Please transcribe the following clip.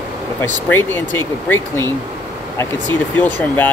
If I sprayed the intake with Brakleen, I could see the fuel trim value.